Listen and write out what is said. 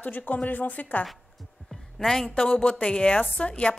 De como eles vão ficar, né? Então eu botei essa e a